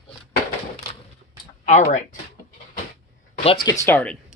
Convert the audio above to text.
All right, let's get started.